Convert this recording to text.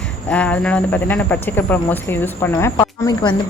அதனால வந்து பார்த்திங்கன்னா நான் பச்சை கற்பூரம் மோஸ்ட்லி யூஸ் பண்ணுவேன். சாமிக்கு வந்து.